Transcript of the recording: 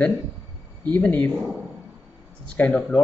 Then even if such kind of low